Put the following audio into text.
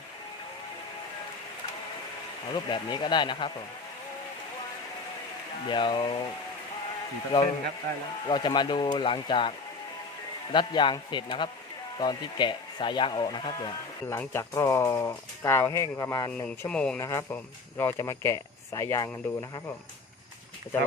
เอารูปแบบนี้ก็ได้นะครับผม เดี๋ยว เรา ครับได้แล้ว เราจะมาดูหลังจาก รัดยางเสร็จนะครับ ตอนที่แกะสายยางออกนะครับผมหลังจากรอกาวแห้งประมาณ1ชั่วโมงนะครับผมเราจะมาแกะสายยางกันดูนะครับผม จะ